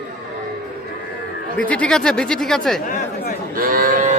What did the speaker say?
বিচি ঠিক আছে, বিচি ঠিক আছে।